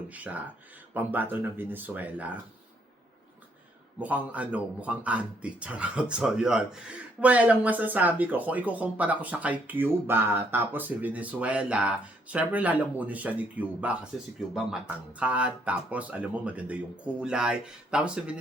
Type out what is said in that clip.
Siya. Pambato ng Venezuela. Mukhang ano, mukhang anti. Charot. So, yun. Well, ang masasabi ko, kung ikukumpara ko siya kay Cuba, tapos si Venezuela, syempre lalamunin siya ni Cuba kasi si Cuba matangkad, tapos alam mo, maganda yung kulay. Tapos si